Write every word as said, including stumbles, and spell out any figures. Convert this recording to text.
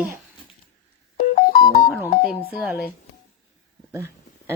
โอ้ขนมเต็มเสื้อเลย